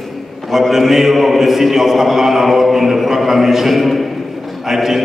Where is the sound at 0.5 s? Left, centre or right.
Centre.